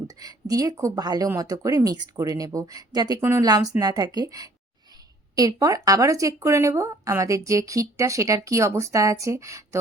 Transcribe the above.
দিয়ে খুব ভালো মতো করে মিক্সড করে নেব, যাতে কোনো লাম্পস না থাকে। এরপর আবারও চেক করে নেব আমাদের যে ক্ষীরটা সেটার কি অবস্থা আছে। তো।